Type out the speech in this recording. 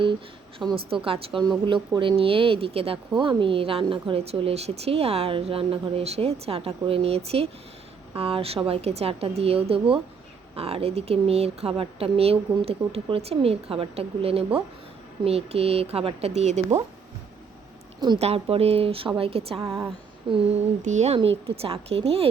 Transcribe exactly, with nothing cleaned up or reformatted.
সমস্ত কাজকর্মগুলো করে নিয়ে এদিকে দেখো আমি রান্নাঘরে চলে এসেছি। আর রান্নাঘরে এসে চাটা করে নিয়েছি, আর সবাইকে চাটা দিয়েও দেবো। আর এদিকে মেয়ের খাবারটা, মেয়েও ঘুম থেকে উঠে পড়েছে, মেয়ের খাবারটা গুলে নেব, মেয়েকে খাবারটা দিয়ে দেব। তারপরে সবাইকে চা দিয়ে আমি একটু চা খেয়ে নিয়ে।